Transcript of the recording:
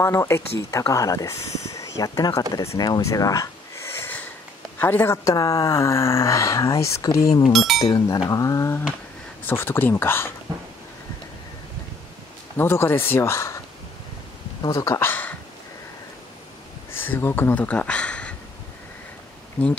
の駅高原です。やってなかったですね、お店が。入りたかったな。アイスクリーム売ってるんだな。ソフトクリームか。のどかですよ。のどか。すごくのどか。人気。